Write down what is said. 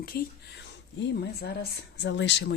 І ми зараз залишимо.